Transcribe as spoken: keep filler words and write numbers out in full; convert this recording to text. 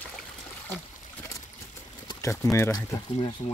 Dagu merah itu. Dagu merah semua.